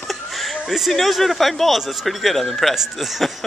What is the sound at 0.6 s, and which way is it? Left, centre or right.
A man's voice, centre.